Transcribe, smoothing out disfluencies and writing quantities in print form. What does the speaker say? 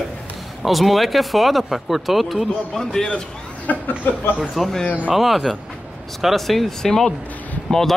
Os moleques é foda, pai. Cortou tudo. Cortou a bandeira. Cortou mesmo. Olha lá, velho. Os caras sem maldade.